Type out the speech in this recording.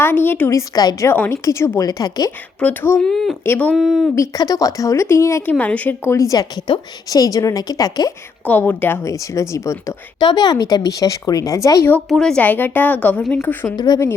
তা নিয়ে ট্যুরিস্ট গাইডরা অনেক কিছু বলে থাকে। প্রথম এবং বিখ্যাত কথা হলো তিনি নাকি মানুষের কলিজা খেত, সেই জন্য নাকি তাকে কবর দেওয়া হয়েছিল জীবন্ত। তবে আমি তা বিশ্বাস করি না। যাই হোক, পুরো জায়গাটা গভর্নমেন্ট খুব সুন্দরভাবে।